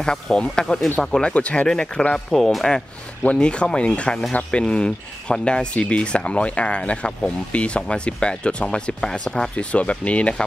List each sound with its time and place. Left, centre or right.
0.0 s speech: centre
2.3 s speech: centre
3.3 s speech: centre